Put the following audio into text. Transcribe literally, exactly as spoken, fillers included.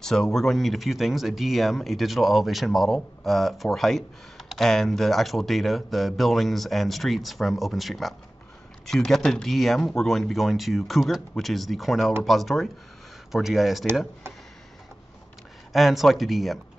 So we're going to need a few things: a D E M, a digital elevation model uh, for height, and the actual data, the buildings and streets from OpenStreetMap. To get the D E M, we're going to be going to Cougar, which is the Cornell repository for G I S data, and select the D E M.